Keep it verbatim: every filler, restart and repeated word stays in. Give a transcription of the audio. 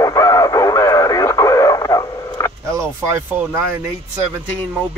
Five four nine is clear. Hello, five four nine eight seventeen Mobile.